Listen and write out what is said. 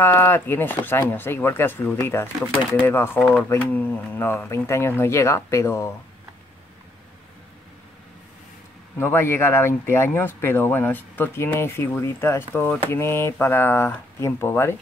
Tiene sus años, ¿eh? Igual que las figuritas. Esto puede tener bajo 20, no, 20 años no llega, pero no va a llegar a 20 años, pero bueno, esto tiene figurita, esto tiene para tiempo, ¿vale?